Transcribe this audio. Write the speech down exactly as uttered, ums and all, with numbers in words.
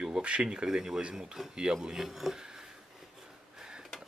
Вообще никогда не возьмут яблоню.